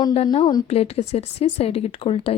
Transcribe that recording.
ಬೋಂಡನ್ನು ಒಂದು ಪ್ಲೇಟ್ಗೆ ಸೇರಿಸಿ ಸೈಡಿಗೆ ಇಟ್ಕೊಳ್ತಾ.